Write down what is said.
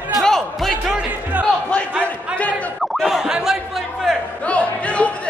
No, play dirty. No, play dirty. Get the No, I like playing fair. No, get over there.